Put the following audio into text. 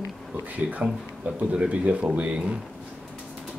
Okay, come. I put the rabbit here for weighing.